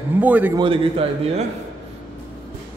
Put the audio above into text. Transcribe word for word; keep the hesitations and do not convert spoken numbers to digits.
מורא'דיג מורא'דיג גוטע idea.